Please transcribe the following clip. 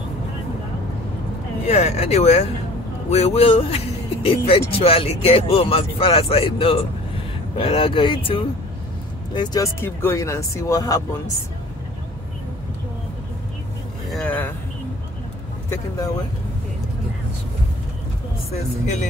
Yeah, anyway, we will eventually get home as far as I know. We're not going to. Let's just keep going and see what happens. Yeah. Taking that way. Says healing.